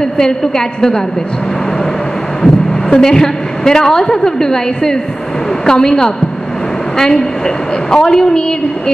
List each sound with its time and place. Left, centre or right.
0.0 s a woman's voice: centre
2.4 s a woman's voice: centre